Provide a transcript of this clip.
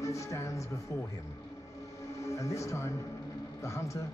Stands before him. And this time, the hunter